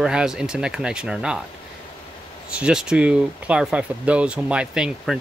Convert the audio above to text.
Has internet connection or not. So just to clarify for those who might think